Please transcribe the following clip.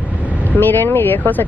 Miren, mi viejo se